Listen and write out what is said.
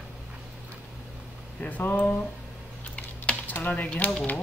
그래서 잘라내기 하고.